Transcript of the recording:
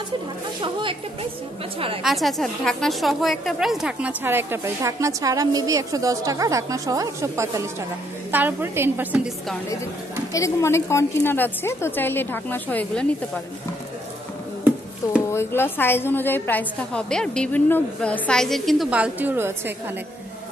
ঢাকনা সহ একটা প্রাইস, ঢাকনা ছাড়া। আচ্ছা, ঢাকনা সহ একটা প্রাইস, ঢাকনা ছাড়া একটা প্রাইস। ঢাকনা ছাড়া মেবি 110 টাকা, ঢাকনা সহ 145 টাকা, তার উপরে 10% ডিসকাউন্ট। এই যে এরকম অনেক কন্টেনার আছে, তো চাইলে ঢাকনা সহ এগুলো নিতে পারেন। তো এগুলো সাইজ অনুযায়ী প্রাইসটা হবে। আর বিভিন্ন সাইজের কিন্তু বালতিও রয়েছে এখানে।